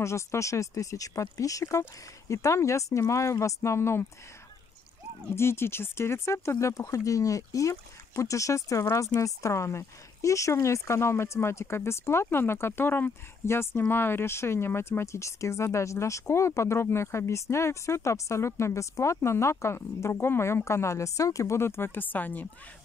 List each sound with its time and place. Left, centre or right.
0.0 s speech: left
5.3 s speech: left